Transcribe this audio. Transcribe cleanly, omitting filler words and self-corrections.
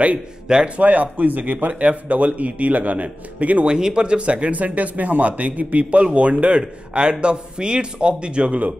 Right, that's why आपको इस जगह पर FEET लगाना है। लेकिन वहीं पर जब सेकंड सेंटेंस में हम आते हैं कि people wondered at the feats of the juggler।